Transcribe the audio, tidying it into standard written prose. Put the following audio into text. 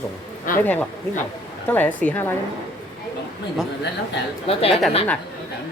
ส่งไม่แพงหรอกนิดหน่อยเท่าไหร่400-500ได้ไหม ไม่ถึงแล้วแต่ แล้วแต่ แล้วแต่น้ำหนัก แล้วแต่